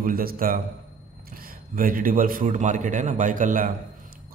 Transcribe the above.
गुलदस्ता, vegetable fruit market है ना, भायखला.